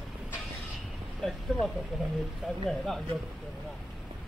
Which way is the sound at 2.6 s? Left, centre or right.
Centre.